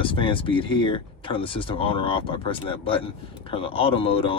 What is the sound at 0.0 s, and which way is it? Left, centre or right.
Speech, centre.